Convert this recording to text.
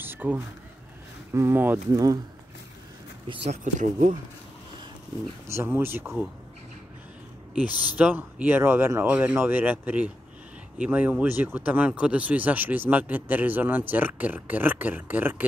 Modnu i svaku drugu. Za muziku isto, jer ove novi reperi imaju muziku taman ko da su izašli iz magnetne rezonance, rke, rke, rke, rke, rke.